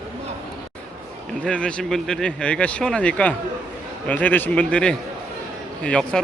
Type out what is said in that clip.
연세 드신 분들이 여기가 시원하니까 연세 드신 분들이 역사로.